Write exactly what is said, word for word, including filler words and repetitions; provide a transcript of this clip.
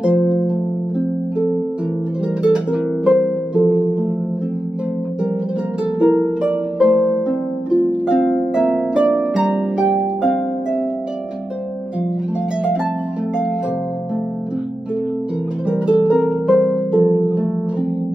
(no speech)